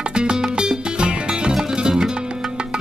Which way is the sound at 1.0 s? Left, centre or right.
Right.